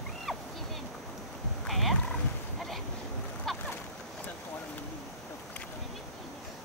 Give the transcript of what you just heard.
Sen har de det lite också.